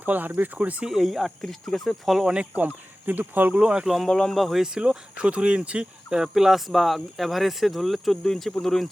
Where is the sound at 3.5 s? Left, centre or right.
Right.